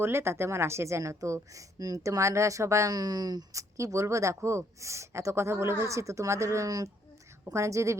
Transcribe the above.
করলে তাতে আমার আসে যায় না। তো তোমরা সবাই কি বলবো, দেখো এত কথা বলে ফেলছি। তো তোমাদের ওখানে যদি।